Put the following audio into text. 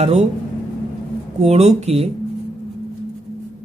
कोड़ों के।